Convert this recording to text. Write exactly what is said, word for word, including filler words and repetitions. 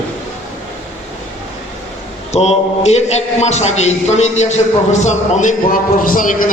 তো এর এক মাস আগে ইসলামী ইতিহাসের প্রফেসর, অনেক বড় প্রফেসর এখানে।